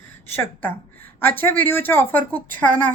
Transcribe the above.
शकता. आजच्या व्हिडिओच्या ऑफर खूप छान आहे.